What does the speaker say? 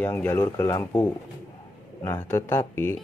Yang jalur ke lampu. Nah, tetapi